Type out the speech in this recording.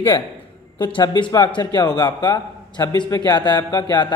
ठीक है, तो 26वां अक्षर क्या होगा आपका? 26 पे क्या आता है आपका? क्या आता